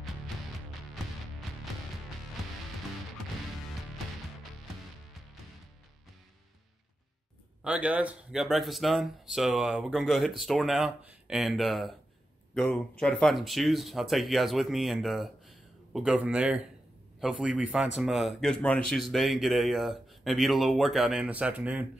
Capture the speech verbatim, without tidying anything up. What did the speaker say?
All right, guys, got breakfast done. So uh, we're gonna go hit the store now and uh, go try to find some shoes. I'll take you guys with me and uh, we'll go from there. Hopefully we find some uh, good running shoes today and get a uh, maybe get a little workout in this afternoon.